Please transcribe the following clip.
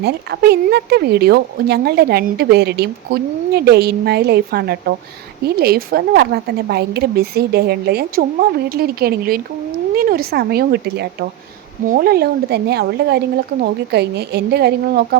അപ്പോൾ ഇന്നത്തെ വീഡിയോ ഞങ്ങളുടെ രണ്ടുപേരുടെയും കുഞ്ഞ് day in my ലൈഫാണ് കേട്ടോ. ഈ ലൈഫ് എന്ന് പറഞ്ഞാൽ തന്നെ ഭയങ്കര ബിസി ഡേ ആണല്ലോ. ഞാൻ ചുമ്മാ വീട്ടിലിരിക്കുകയാണെങ്കിലും എനിക്ക് ഒന്നിനും ഒരു സമയവും കിട്ടില്ല കേട്ടോ. മോളുള്ളതുകൊണ്ട് തന്നെ അവളുടെ കാര്യങ്ങളൊക്കെ നോക്കിക്കഴിഞ്ഞ് എന്റെ കാര്യങ്ങൾ നോക്കാൻ.